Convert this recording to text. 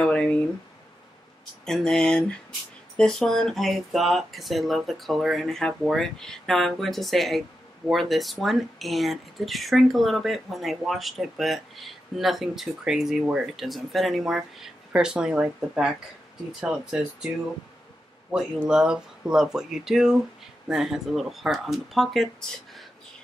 What I mean? And then this one I got because I love the color and I have wore it. Now I'm going to say I wore this one and it did shrink a little bit when I washed it, but nothing too crazy where it doesn't fit anymore. I personally like the back detail. It says do what you love, love what you do. And then it has a little heart on the pocket.